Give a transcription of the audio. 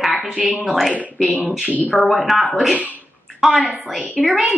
Packaging, like being cheap or whatnot. Look, honestly, if you're being